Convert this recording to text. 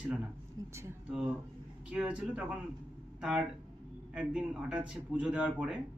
ছিল না। আচ্ছা। তো কি হয়েছিল তখন, তার একদিন হঠাৎ সে পুজো দেওয়ার পরে।